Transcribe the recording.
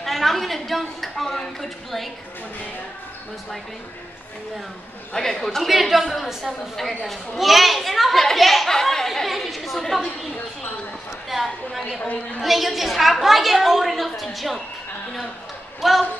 And I'm gonna dunk on Coach Blake one day, most likely. No. I got Coach. I'm gonna dunk on the 7-foot guy. Yes. And I'll have an advantage because he'll probably be in a cane that when I get old enough. And then you'll just hop When I get old enough to jump, you know. Well,